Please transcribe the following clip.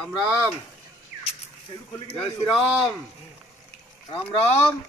Ram Ram, Jay Shriram, Ram Ram.